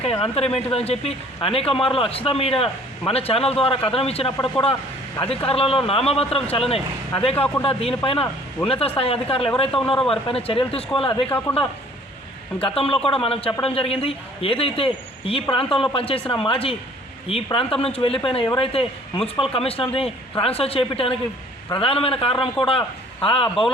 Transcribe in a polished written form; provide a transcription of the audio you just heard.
అంతరం ఏంటిదని చెప్పి అనేక మార్లు అక్షత మీడియా మన ఛానల్ ద్వారా కథనం ఇచ్చినప్పుడు కూడా అధికారులలో నామమాత్రం చలనే. అదే కాకుండా దీనిపైన ఉన్నత స్థాయి అధికారులు ఎవరైతే ఉన్నారో వారిపైన చర్యలు తీసుకోవాలి. అదే కాకుండా గతంలో కూడా మనం చెప్పడం జరిగింది, ఏదైతే ఈ ప్రాంతంలో పనిచేసిన మాజీ ఈ ప్రాంతం నుంచి వెళ్ళిపోయిన ఎవరైతే మున్సిపల్ కమిషనర్ని ట్రాన్స్ఫర్ చేపించడానికి ప్రధానమైన కారణం కూడా ఆ బౌల.